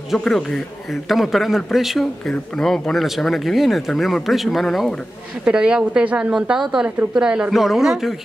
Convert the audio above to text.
Yo creo que estamos esperando el precio, que nos vamos a poner la semana que viene, terminamos el precio y mano a la obra. Pero diga, ¿ustedes ya han montado toda la estructura de la hormigonera? No, lo único que